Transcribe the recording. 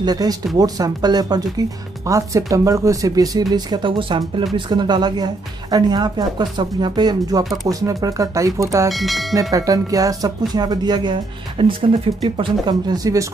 Latest board sample paper जो कि 5 सितंबर को CBSE release किया था, वो सैम्पल पेपर इसके अंदर डाला गया है। एंड यहाँ पे आपका सब, यहाँ पे जो आपका क्वेश्चन पेपर का टाइप होता है कि कितने पैटर्न क्या है, सब कुछ यहाँ पे दिया गया है। एंड इसके अंदर 50% कॉम्पिटेंसी बेस्ड।